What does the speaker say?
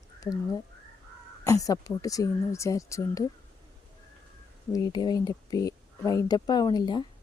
അപ്പോൾ നിങ്ങൾ സപ്പോർട്ട് ചെയ്യുമെന്ന് വിചാരിച്ചുകൊണ്ട് video wind up ആവണില്ല.